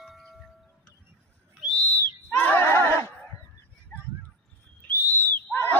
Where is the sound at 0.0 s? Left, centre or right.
Centre.